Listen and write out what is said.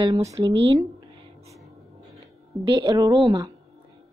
المسلمين بئر رومة.